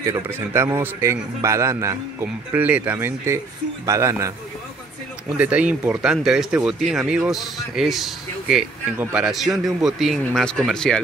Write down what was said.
Te lo presentamos en badana, completamente badana. Un detalle importante de este botín, amigos, es que en comparación de un botín más comercial,